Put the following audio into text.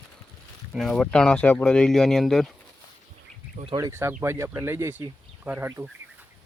અને આ વટાણા છે આપણે જોઈ લ્યો આની અંદર. તો થોડીક શાકભાજી આપણે લઈ જઈશું ઘર હાટું.